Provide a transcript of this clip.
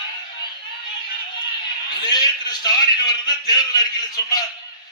இதே திரு ஸ்டாலின் அவர்கள் தேர்தல் அறிக்கையில் சொன்னார்.